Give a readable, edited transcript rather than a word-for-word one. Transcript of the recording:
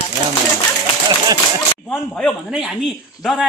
वन भयो भने नै हामी डराए।